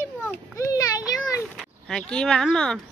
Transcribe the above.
Aquí vamos.